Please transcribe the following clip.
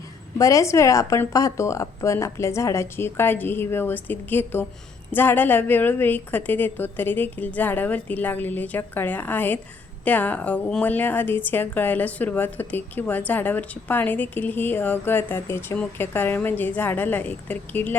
बऱ्याच वेळा आपण पाहतो, आपण आपल्या झाडाची काळजी ही व्यवस्थित घेतो, झाडाला वेळोवेळी खते देतो, तरी देखील झाडावरती लागलेल्या ज्या कळ्या आहेत त्या उमलण्याआधीच ह्या गळायला सुरुवात होते किंवा झाडावरची पाने देखील ही गळतात. याचे मुख्य कारण म्हणजे झाडाला एकतर कीड.